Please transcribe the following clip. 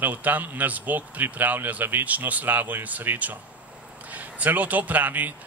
Prav tam nas Bog pripravlja za večno slavo in srečo. Celo to pravi.